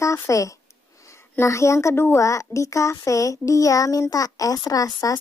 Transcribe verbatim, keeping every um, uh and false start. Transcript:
Kafe. Nah, yang kedua, di kafe dia minta es rasa.